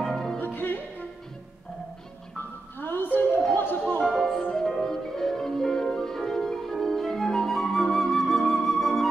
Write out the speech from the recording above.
The Cake of a Thousand Waterfalls.